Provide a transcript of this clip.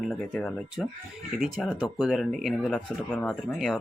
అయితే వెళ్ళొచ్చు. ఇది చాలా తక్కువ ధర అండి, 8 లక్షల రూపాయలు మాత్రమే. ఎవరు.